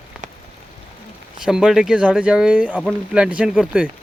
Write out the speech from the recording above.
100% झाडं ज्यावेळी आपण प्लांटेशन करतो आहे.